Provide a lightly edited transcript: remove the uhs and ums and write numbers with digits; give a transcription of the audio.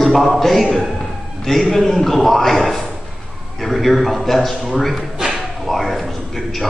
About David. David and Goliath. You ever hear about that story? Goliath was a big giant.